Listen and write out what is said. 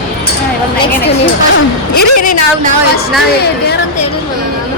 ಇರಿ ಇರಿ, ನಾವು. ಅಂತ ಹೇಳಿಲ್ವಲ್ಲ ನಾನು.